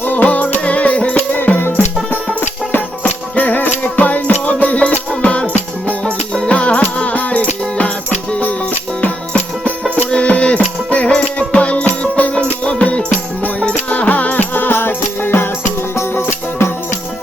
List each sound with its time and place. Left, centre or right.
0.0 s music: left
3.0 s music: left
4.6 s music: left
6.1 s music: centre
6.5 s music: left
16.0 s music: left